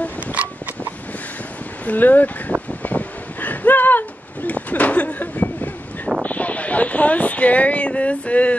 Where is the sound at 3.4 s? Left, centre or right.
Left.